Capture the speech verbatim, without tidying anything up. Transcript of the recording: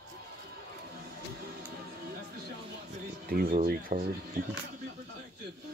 Thievery card.